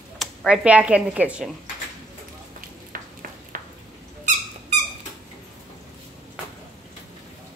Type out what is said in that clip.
Right back in the kitchen.